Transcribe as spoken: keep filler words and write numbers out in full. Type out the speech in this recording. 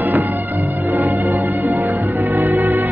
(no speech)